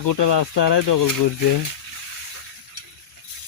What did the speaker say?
গোটা রাস্তা আড়াই দখল করছে।